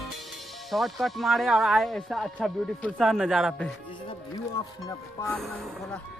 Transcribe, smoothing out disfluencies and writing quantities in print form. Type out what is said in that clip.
Shortcut मारे और आए ऐसा अच्छा ब्यूटीफुल सा नज़ारा पे। This is the view of Nepal.